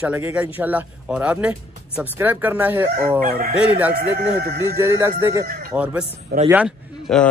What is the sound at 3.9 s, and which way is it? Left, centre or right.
Speech, right.